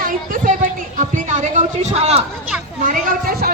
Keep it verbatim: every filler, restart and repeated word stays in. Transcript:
आयुक्त साहेबांनी आपली नारेगावची शाळा, नारेगावच्या शाळेत.